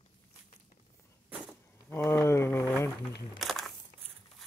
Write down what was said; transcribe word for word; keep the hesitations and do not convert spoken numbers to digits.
아유.